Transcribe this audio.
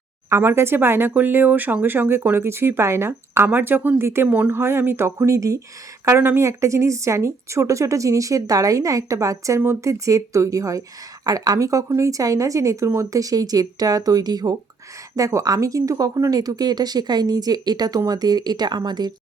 আমার কাছে বায়না করলে ও সঙ্গে সঙ্গে কোনো কিছুই পায় না। আমার যখন দিতে মন হয় আমি তখনই দিই, কারণ আমি একটা জিনিস জানি, ছোট ছোট জিনিসের দ্বারাই না একটা বাচ্চার মধ্যে জেদ তৈরি হয়। আর আমি কখনোই চাই না যে নেতুর মধ্যে সেই জেদটা তৈরি হোক। দেখো, আমি কিন্তু কখনো নেতুকে এটা শেখাইনি যে এটা তোমাদের, এটা আমাদের।